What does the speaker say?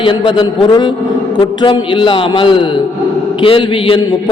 என்பதன் பொருள் குற்றம் இல்லாமல். கேள்வி எண்.